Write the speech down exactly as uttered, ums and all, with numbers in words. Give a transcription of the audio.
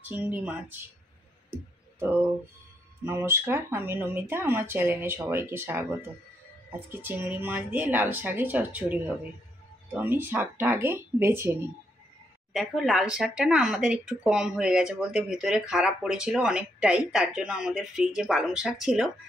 চিংড়ি মাছ। তো নমস্কার, আমি নমিতা, আমার চ্যানেলে সবাইকে স্বাগত। আজকে চিংড়ি মাছ দিয়ে লাল শাকে চচ্চড়ি হবে। তো আমি শাকটা আগে বেছে নিই। দেখো লাল শাকটা না আমাদের একটু কম হয়ে গেছে, বলতে ভেতরে খারাপ পড়েছিল অনেকটাই, তার জন্য আমাদের ফ্রিজে পালং শাক ছিল।